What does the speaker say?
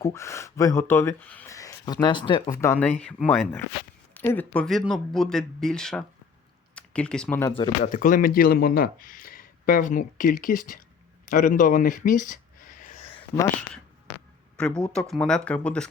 Яку ви готові внести в даний майнер. І відповідно буде більша кількість монет заробляти. Коли ми ділимо на певну кількість орендованих місць, наш прибуток в монетках буде.